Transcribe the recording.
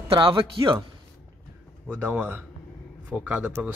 Trava aqui, ó. Vou dar uma focada pra vocês.